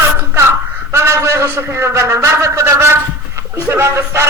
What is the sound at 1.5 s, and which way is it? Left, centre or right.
A man's voice, right.